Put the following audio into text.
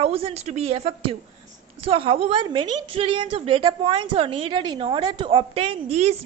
Thousands to be effective. So, however, many trillions of data points are needed in order to obtain these